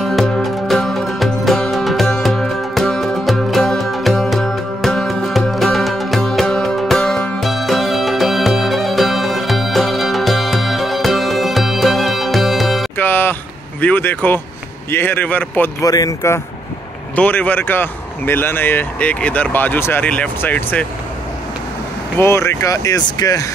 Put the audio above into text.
का व्यू देखो, ये है रिवर पोदवरिन का, दो रिवर का मिलन है ये, एक इधर बाजू से आ रही लेफ्ट साइड से, वो रिका इसके।